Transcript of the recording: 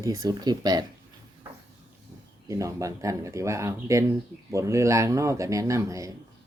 ที่สุดคือ8พี่น้องบางท่านก็ถือว่าเอาเด่นบนหรือล่างนอกก็แนะนำให้